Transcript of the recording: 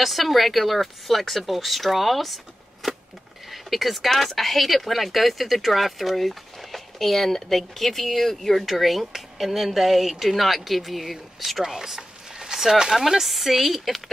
Just some regular flexible straws. Because guys, I hate it when I go through the drive-thru and they give you your drink and then they do not give you straws. So I'm going to see if